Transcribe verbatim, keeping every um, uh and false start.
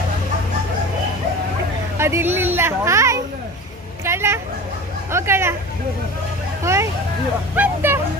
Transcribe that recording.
ಅದಿಲ್ಲಿಲ್ಲ. Hi ಕಳ್ಳ, ಓ ಕಳ್ಳ, ಓಯ್ ಅಂತ.